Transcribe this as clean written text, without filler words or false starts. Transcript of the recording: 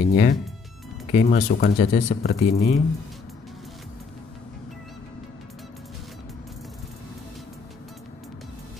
Oke, masukkan saja seperti ini.